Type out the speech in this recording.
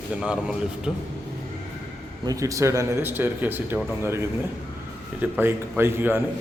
ఇది normal lift. మీకు ఇటు సైడ్ అనేది స్టేర్ కేస్ ఇటు ఇవ్వడం జరిగింది. ఇటు పైకి కానీ.